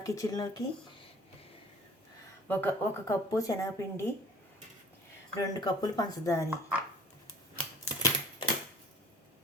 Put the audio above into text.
కిచెన్లోకి ఒక కప్పు శనగపిండి, 2 కప్పులు పంచదార.